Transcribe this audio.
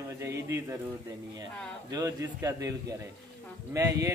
मुझे ईदी जरूर देनी है, जो जिसका दिल करे। मैं ये।